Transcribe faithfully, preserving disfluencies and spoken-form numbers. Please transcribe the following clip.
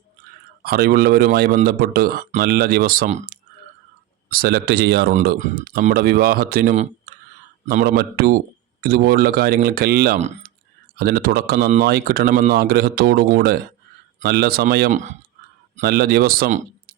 അറിവുള്ളവരുമായി ബന്ധപ്പെട്ട് നല്ല ദിവസം സെലക്ട് ചെയ്യാറുണ്ട്. നമ്മുടെ വിവാഹത്തിനും നമ്മുടെ മറ്റു ഇതുപോലുള്ള കാര്യങ്ങൾക്കെല്ലാം അതിന്റെ തുടക്കം നന്നായി കിട്ടണമെന്ന ആഗ്രഹത്തോടുകൂടെ നല്ല സമയം, നല്ല ദിവസം.